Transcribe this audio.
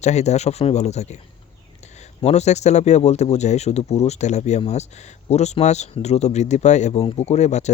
চাহিদা সবসময় ভালো থাকে। মনোসেক্স তেলাপিয়া বলতে বোঝায় শুধু পুরুষ তেলাপিয়া মাছ। পুরুষ মাছ দ্রুত বৃদ্ধি পায় এবং পুকুরে বাচ্চা।